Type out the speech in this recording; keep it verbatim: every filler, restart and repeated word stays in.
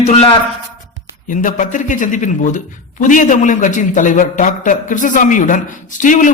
தெரிவித்துள்ளார். இந்த பத்திரிகை சந்திப்பின் போது புதிய தமிழகம் கட்சியின் தலைவர் டாக்டர் கிருஷ்ணசாமியுடன் ஸ்ரீவில்லி.